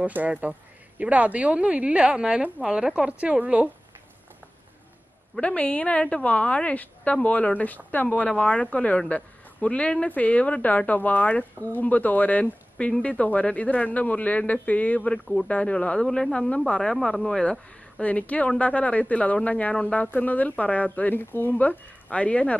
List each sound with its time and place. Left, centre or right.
0.0 s speech: centre
5.3 s speech: centre